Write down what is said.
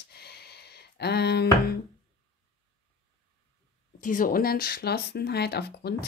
Diese Unentschlossenheit aufgrund